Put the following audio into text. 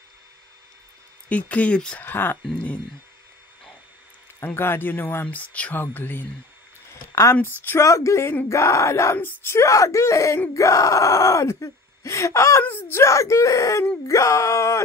It keeps happening. And God, you know, I'm struggling. I'm struggling, God. I'm struggling, God. I'm struggling, God.